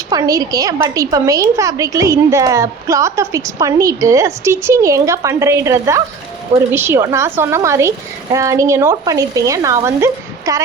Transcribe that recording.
பண்ணியிருக்கேன். பட் இப்போ மெயின் ஃபேப்ரிக்கில் இந்த கிளாத்தை ஃபிக்ஸ் பண்ணிவிட்டு ஸ்டிச்சிங் எங்கே பண்ணுறேன்றது தான் ஒரு விஷயம். நான் சொன்ன மாதிரி நீங்கள் நோட் பண்ணியிருப்பீங்க, நான் வந்து.